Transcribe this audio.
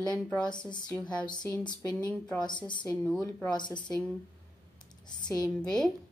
Woolen process, you have seen spinning process in wool processing same way.